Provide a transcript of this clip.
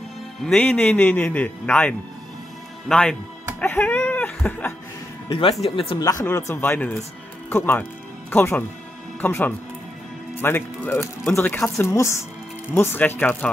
Nee, nee, nee, nee, nee. Nein. Nein. Ich weiß nicht, ob mir zum Lachen oder zum Weinen ist. Guck mal. Komm schon. Komm schon. Unsere Katze muss recht gehabt haben.